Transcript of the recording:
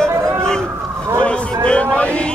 Noi suntem aici.